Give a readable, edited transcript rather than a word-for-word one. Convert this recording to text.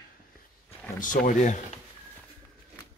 Inside here.